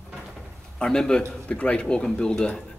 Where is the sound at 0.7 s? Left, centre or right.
Centre.